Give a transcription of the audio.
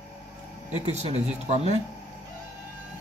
Et que sont les îles Trois Mains?